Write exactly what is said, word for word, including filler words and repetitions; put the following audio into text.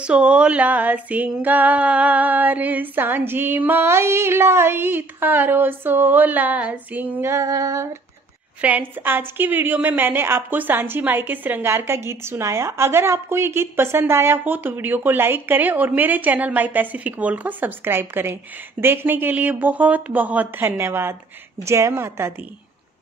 सोला सिंगार, सांझी माई लाई थारो सोला सिंगार। फ्रेंड्स, आज की वीडियो में मैंने आपको सांझी माई के श्रृंगार का गीत सुनाया। अगर आपको ये गीत पसंद आया हो तो वीडियो को लाइक करें और मेरे channel my Pacific world को सब्सक्राइब करें। देखने के लिए बहुत बहुत धन्यवाद। जय माता दी।